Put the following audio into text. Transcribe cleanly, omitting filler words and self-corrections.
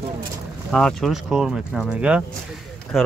Ҳар чориш кор мекунам мега.